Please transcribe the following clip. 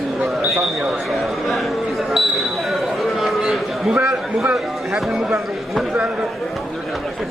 It's on the other side. Move out, move out, have him move out, move out of the.